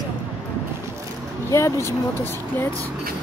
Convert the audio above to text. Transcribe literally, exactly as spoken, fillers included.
Ya bizim motosiklet.